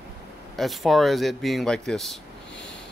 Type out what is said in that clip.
As far as it being like this.